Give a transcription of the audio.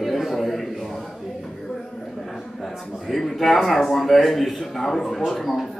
Anyway, he was down there one day and he said, and I was working on